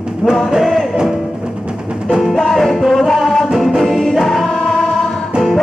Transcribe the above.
Lo haré, daré toda mi vida.